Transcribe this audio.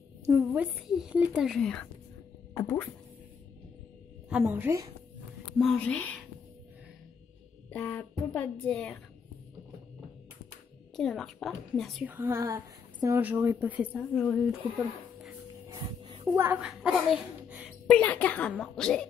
Voici l'étagère à bouffe, à manger, manger. La pompe à bière qui ne marche pas, bien sûr. Ah, sinon j'aurais pas fait ça, j'aurais eu trop peur. Waouh, attendez, placard à manger.